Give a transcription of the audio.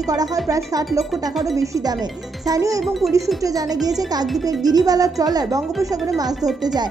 করা হয় প্রায় 60 লক্ষ টাকারও বেশি দামে। স্থানীয় এবং পুলিশ সূত্রে জানা গিয়েছে, কাকদ্বীপের গিরিবালা ট্রলার বঙ্গোপসাগরে মাছ ধরতে যায়।